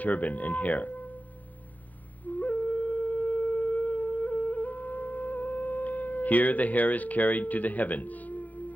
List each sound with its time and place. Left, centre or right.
0.0 s speech: left
2.2 s wind instrument: left